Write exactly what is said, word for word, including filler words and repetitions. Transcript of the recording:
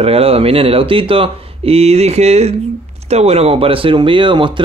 Regalado a mi nene el autito y dije, está bueno como para hacer un video mostrar.